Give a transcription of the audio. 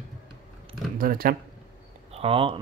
Rất là chắc. Đó.